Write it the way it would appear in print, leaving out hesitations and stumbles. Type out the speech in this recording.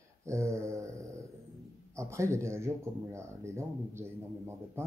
Après, il y a des régions comme les Landes où vous avez énormément de pins.